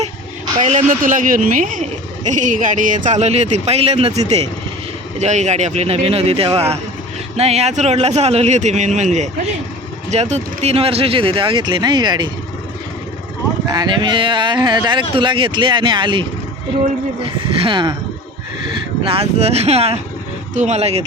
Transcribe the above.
पहिल्यांदा तुला घेऊन मी ही गाडी चालवली होती पहिल्यांदाच इथे, जेव्हा ही गाडी आपली नवीन होती तेव्हा. नाही, याच रोडला चालवली होती. मेन म्हणजे जेव्हा तू 3 वर्षाची होती तेव्हा घेतली ना ही गाडी आणि मी डायरेक्ट तुला घेतली आणि आली. रोल. हां, आणि आज तू मला घेतली.